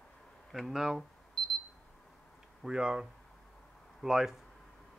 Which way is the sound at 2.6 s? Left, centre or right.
Centre.